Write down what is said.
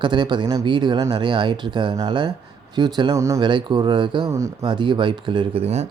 பக்கத்துலேயே பார்த்தீங்கன்னா வீடுகள்லாம் நிறைய ஆகிட்டு இருக்கிறதுனால ஃப்யூச்சரில் இன்னும் விலை கூடுறதுக்கு அதிக வாய்ப்புகள் இருக்குதுங்க.